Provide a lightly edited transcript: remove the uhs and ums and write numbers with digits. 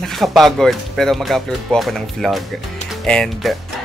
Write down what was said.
Nakakapagod, pero mag-upload po ako ng vlog. And